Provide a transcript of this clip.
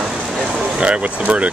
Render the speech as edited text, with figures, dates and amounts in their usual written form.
All right, what's the verdict?